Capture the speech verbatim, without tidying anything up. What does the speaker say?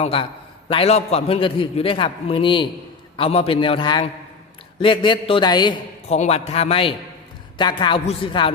องก็หลายรอบก่อนเพิ่นก็ถืออยู่ด้วยครับ มือนี้เอามาเป็นแนวทาง เลขเด็ดตัวใดของวัดท่าไม้ จากข่าวผู้สื่อข่าว